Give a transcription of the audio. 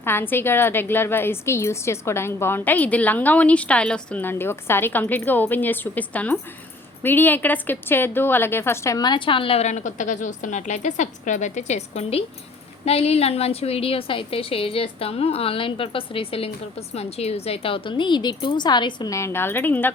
ఫ్యాన్సీగా regular వైజ్కి use చేసుకోవడానికి బాగుంటాయి. ఇది లంగావోని స్టైల్ వస్తుందండి. ఒకసారి కంప్లీట్గా ఓపెన్ చేసి చూపిస్తాను. వీడియో ఎక్కడ స్కిప్ చేయొద్దు. అలాగే ఫస్ట్ టైం మన ఛానల్ ఎవరైనా కొత్తగా చూస్తున్నట్లయితే సబ్స్క్రైబ్ అయితే చేసుకోండి. డైలీ ఇలాంటి మంచి వీడియోస్ అయితే షేర్ చేస్తాము. Online purpose, reselling purpose మంచి యూజ్ అయితే అవుతుంది. ఇది 2 సారీస్ ఉన్నాయండి ఆల్రెడీ. ఇందాక.